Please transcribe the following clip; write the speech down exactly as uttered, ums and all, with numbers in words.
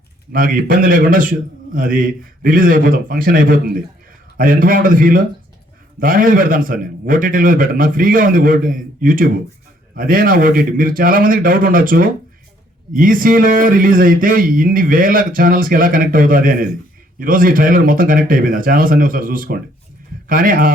నాకు ఇబ్బంది లేకుండా షు- అది రిలీజ్ అయిపోతాం, ఫంక్షన్ అయిపోతుంది. అది ఎంత బాగుంటుంది ఫీల్. దాని మీద పెడతాను సార్ నేను, ఓటీటీల మీద పెట్టాను. నాకు ఫ్రీగా ఉంది ఓటీ యూట్యూబ్, అదే నా ఓటీటీ. మీరు చాలామందికి డౌట్ ఉండొచ్చు, ఈసీలో రిలీజ్ అయితే ఇన్ని వేల ఛానల్స్కి ఎలా కనెక్ట్ అవుతుంది అనేది. ఈరోజు ఈ ట్రైలర్ మొత్తం కనెక్ట్ అయిపోయింది. ఆ ఛానల్స్ అన్నీ ఒకసారి చూసుకోండి. కానీ ఆ.